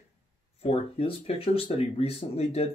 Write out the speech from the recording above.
For his pictures that he recently did.